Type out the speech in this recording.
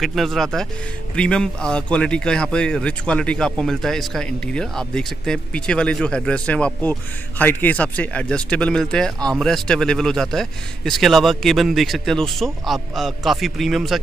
नजर आता है। प्रीमियम क्वालिटी का यहाँ पे रिच क्वालिटी का आपको मिलता है इसका इंटीरियर। आप देख सकते हैं पीछे वाले जो हेडरेस्ट हैं वो आपको हाइट के हिसाब से एडजस्टेबल मिलते हैं, आर्मरेस्ट अवेलेबल हो जाता है। इसके अलावा केबिन देख सकते हैं दोस्तों आप, काफ़ी प्रीमियम सा।